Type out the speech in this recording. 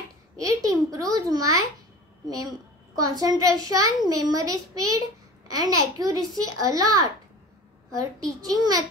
It improves my concentration, memory speed and accuracy a lot. Her teaching method.